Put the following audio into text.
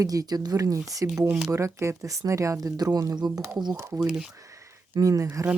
Ідіть, одверніть всі бомби, ракети, снаряди, дрони, вибухову хвилю, міни, гранати.